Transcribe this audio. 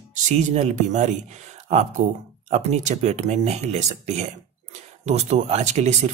Seasonal बीमारी आपको अपनी चपेट में नहीं ले सकती है। दोस्तों, आज के लिए सिर्फ।